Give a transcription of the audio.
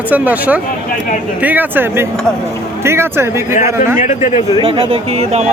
আছেন দর্শক, ঠিক আছে, ঠিক আছে, বিক্রি করে না। দেখা দেখি দাম।